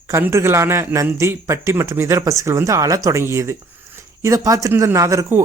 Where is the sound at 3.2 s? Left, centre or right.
Right.